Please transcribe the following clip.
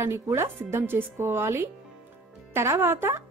కూడా సిద్ధం చేసుకోవాలి. తర్వాత